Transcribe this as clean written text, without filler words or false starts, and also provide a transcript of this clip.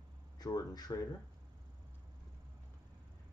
Jordan Schroeder.